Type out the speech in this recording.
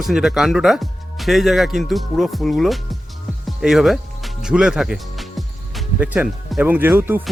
যেটা কাণ্ডটা, সেই জায়গা কিন্তু পুরো ফুলগুলো এইভাবে ঝুলে থাকে, দেখছেন। এবং যেহেতু